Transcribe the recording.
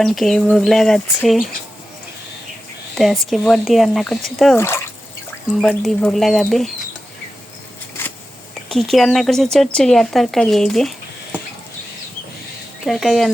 কে ভোগ লাগাচ্ছে। তো আজকে বড়দি রান্না করছে, তো বড়দি ভোগ লাগাবে। কি কি রান্না করছে? চচ্চড়ি আর তরকারি। এই যে তরকারি।